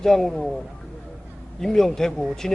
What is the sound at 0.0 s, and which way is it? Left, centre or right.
Speech, centre.